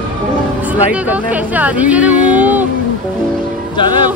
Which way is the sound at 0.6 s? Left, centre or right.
Centre.